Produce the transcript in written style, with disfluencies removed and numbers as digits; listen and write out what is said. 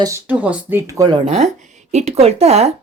ಅಷ್ಟು ಹೊಸದು ಇಟ್ಕೊಳ್ಳೋಣ. ಇಟ್ಕೊಳ್ತಾ.